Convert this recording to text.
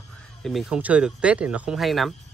Thì mình không chơi được Tết thì nó không hay lắm.